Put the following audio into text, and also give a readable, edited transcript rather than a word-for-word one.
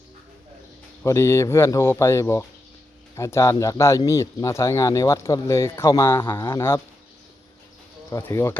พอดีเพื่อนโทรไปบอก อาจารย์อยากได้มีดมาใช้งานในวัดก็เลยเข้ามาหานะครับ ก็ถือโอกาส